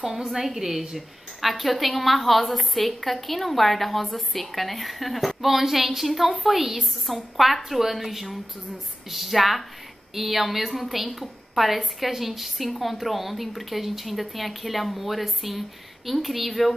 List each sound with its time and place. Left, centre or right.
0.0 s a woman's voice: centre
0.6 s a woman's voice: centre